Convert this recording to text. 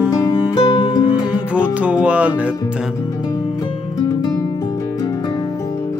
På toaletten.